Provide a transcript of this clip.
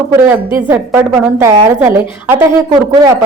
कुरकुरे अगदी झटपट बनून तयार झाले. आता हे कुरकुरे आपण